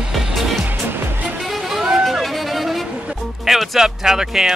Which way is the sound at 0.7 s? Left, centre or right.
Right.